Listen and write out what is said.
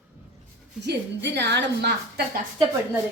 എന്തിനാണ് ഉമ്മ അത്ര കഷ്ടപ്പെടുന്നത്?